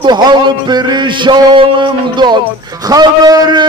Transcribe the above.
Bu hal perişanımdan haber.